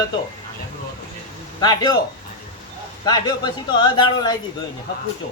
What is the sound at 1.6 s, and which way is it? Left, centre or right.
Speech, centre.